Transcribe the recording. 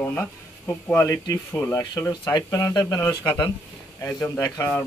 ওড়না, খুব quality full. আসলে সাইড প্যানেলটা বেনারস কাতান, একদম দেখার।